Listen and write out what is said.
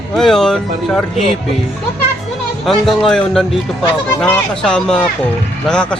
Ngayon, sa RGB, hanggang ngayon nandito pa ako. Nakakasama ako.